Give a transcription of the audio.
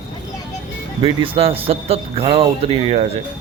બ્રિટિશના સતત ઘાણમાં ઉતરી રહ્યા છે.